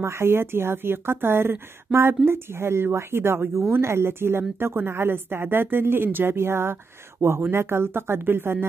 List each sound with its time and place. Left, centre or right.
0.0 s a woman's voice: right